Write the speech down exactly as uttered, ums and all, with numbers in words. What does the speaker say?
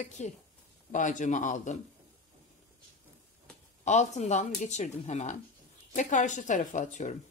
Bağcığımı aldım. Altından geçirdim hemen ve karşı tarafa atıyorum.